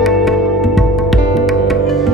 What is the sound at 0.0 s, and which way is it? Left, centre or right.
Music, centre.